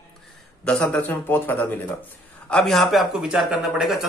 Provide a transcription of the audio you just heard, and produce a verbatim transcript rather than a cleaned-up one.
दशा अंतर्दशा में बहुत फायदा मिलेगा। अब यहाँ पे आपको विचार करना पड़ेगा।